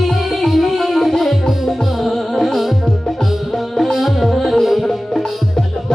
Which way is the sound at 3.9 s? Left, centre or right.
Centre.